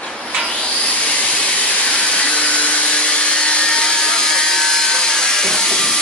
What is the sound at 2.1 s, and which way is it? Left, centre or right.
Wood, left.